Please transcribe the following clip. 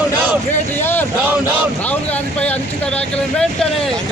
కేటీఆర్ రాహుల్ గాంధీపై అనుచిత వ్యాఖ్యలను వెంటనే.